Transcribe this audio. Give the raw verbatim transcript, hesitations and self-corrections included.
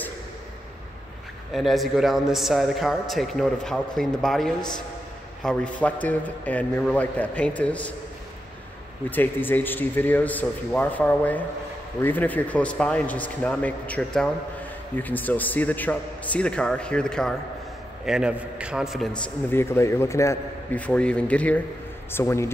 And as you go down this side of the car, take note of how clean the body is, how reflective and mirror-like that paint is. We take these H D videos, so if you are far away, or even if you're close by and just cannot make the trip down, you can still see the truck, see the car, hear the car, and have confidence in the vehicle that you're looking at before you even get here. So when you